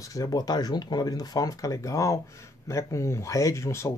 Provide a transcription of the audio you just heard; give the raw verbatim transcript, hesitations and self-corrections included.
Se quiser botar junto com o Labirinto do Fauno, fica legal, né? Com o Red de um.